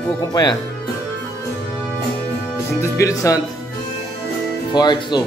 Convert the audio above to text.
Vou acompanhar. Eu sinto o Espírito Santo. Forte, louco.